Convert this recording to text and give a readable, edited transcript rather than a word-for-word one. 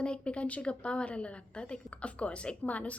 एकमेकांशी गप्पा मारायला लागतात. एक ऑफकोर्स एक माणूस.